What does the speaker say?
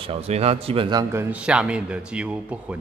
小，所以它基本上跟下面的几乎不混。